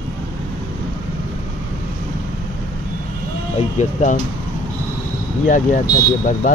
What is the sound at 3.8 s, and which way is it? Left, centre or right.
Speech, left.